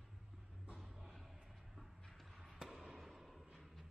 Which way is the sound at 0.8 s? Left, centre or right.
Centre.